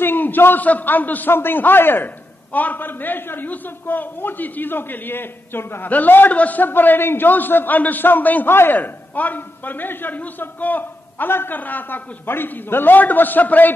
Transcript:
Joseph unto something higher. और परमेश्वर यूसुफ को ऊंची चीजों के लिए चुन रहा था। The Lord was separating Joseph unto something higher. और परमेश्वर यूसुफ को अलग कर रहा था कुछ बड़ी चीजों। The Lord was separating